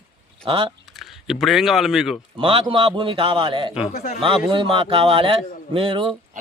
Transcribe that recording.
ఇప్పుడు ఏం కావాలి మీకు? మాకు మా భూమి కావాలి, మా భూమి మాకు కావాలి. మీరు.